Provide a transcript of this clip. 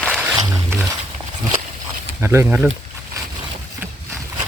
น้ำเดือด เอา งัดเลย งัดเลย